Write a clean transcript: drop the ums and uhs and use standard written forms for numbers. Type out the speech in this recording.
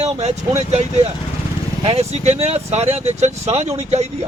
آ، اوہ میچ ہونے چاہیدے آ۔ اسیں کہندے آ ساریاں دیشاں چ سانجھ ہونی چاہیدی آ۔